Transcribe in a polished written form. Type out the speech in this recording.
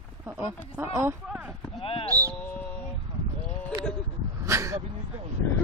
O, o, o, o.